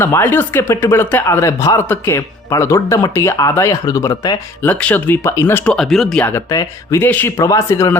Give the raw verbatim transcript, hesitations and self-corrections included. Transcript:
ಮಾಲ್ಡೀವ್ಸ್ಗೆ ಪೆಟ್ಟು ಬೀಳುತ್ತೆ, ಆದರೆ ಭಾರತಕ್ಕೆ ಬಹಳ ದೊಡ್ಡ ಮಟ್ಟಿಗೆ ಆದಾಯ ಹರಿದು ಬರುತ್ತೆ. ಲಕ್ಷದ್ವೀಪ ಇನ್ನಷ್ಟು ಅಭಿವೃದ್ಧಿ ಆಗುತ್ತೆ. ವಿದೇಶಿ ಪ್ರವಾಸಿಗರನ್ನ.